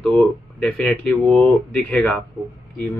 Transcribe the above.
तो डेफिनेटली वो दिखेगा आपको कि।